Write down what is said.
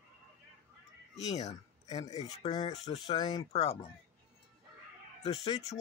In and experience the same problem. The situation.